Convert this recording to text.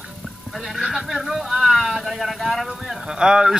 Banyak Mir lu, ah, gara-gara lu, Mir.